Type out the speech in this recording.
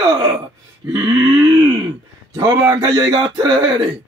Jehova Ngai oiga atĩrĩrĩ.